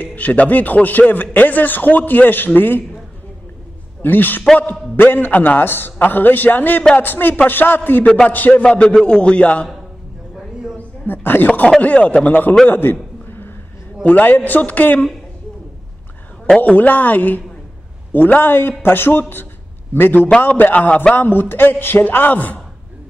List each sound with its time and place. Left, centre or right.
0.0 s a man's voice: left
4.0 s a man's voice: left
9.0 s speech: left
11.1 s a man's voice: left
12.6 s a man's voice: left
14.0 s a man's voice: left
16.5 s a man's voice: left